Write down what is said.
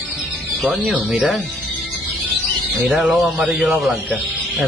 Coño, mira. Mira los amarillos y la blanca.